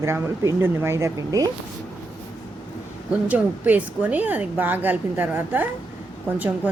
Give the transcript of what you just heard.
గ్రాములు పిండి ఉంది, మైదా పిండి. కొంచెం ఉప్పు వేసుకొని అది బాగా కలిపిన తర్వాత కొంచెం.